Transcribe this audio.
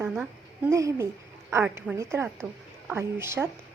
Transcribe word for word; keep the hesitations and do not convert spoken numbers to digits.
नेहमी आठवणीत राहतो आयुष्यात.